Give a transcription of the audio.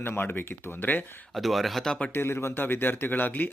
ಮಾಡಬೇಕಿತ್ತು ಅಂದ್ರೆ ಅದು ಅರ್ಹತಾ ಪಟ್ಟಿಯಲ್ಲಿರುವಂತಹ ವಿದ್ಯಾರ್ಥಿಗಳಾಗ್ಲಿ.